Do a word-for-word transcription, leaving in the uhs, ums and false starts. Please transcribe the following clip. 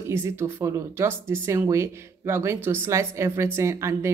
Easy to follow. Just the same way you are going to slice everything and then.